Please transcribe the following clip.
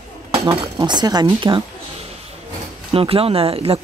Donc en céramique, hein. Donc là, on a la